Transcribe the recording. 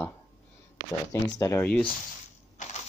The things that are used.